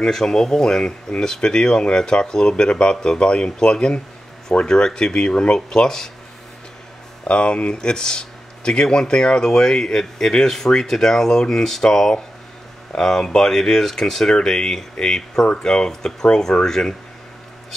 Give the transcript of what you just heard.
Initial Mobile, and in this video I'm going to talk a little bit about the volume plugin for DirecTV Remote Plus. It's to get one thing out of the way, it is free to download and install, but it is considered a perk of the Pro version.